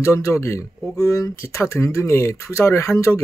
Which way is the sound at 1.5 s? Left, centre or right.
Left.